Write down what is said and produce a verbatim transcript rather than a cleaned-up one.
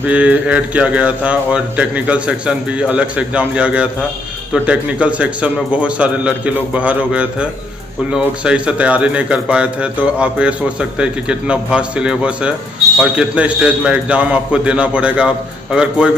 भी ऐड किया गया था और टेक्निकल सेक्शन भी अलग से एग्ज़ाम लिया गया था। तो टेक्निकल सेक्शन में बहुत सारे लड़के लोग बाहर हो गए थे, उन लोग सही से तैयारी नहीं कर पाए थे। तो आप ये सोच सकते हैं कि कितना वास्ट सिलेबस है और कितने स्टेज में एग्ज़ाम आपको देना पड़ेगा। आप अगर कोई भी।